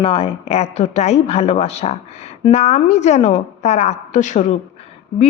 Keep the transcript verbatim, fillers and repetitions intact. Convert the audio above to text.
নয়, এতটাই ভালোবাসা। নামই যেন তার আত্মস্বরূপ।